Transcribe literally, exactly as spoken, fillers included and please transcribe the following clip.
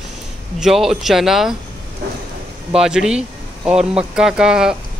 जौ, चना, बाजरी और मक्का का।